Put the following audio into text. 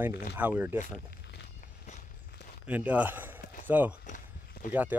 To them how we were different. And so we got the